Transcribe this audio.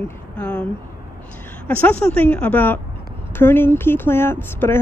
I saw something about pruning pea plants, but I